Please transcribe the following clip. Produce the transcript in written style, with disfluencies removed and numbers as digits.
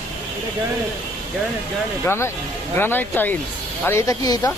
Granite tiles. আর এটা কি? এটা?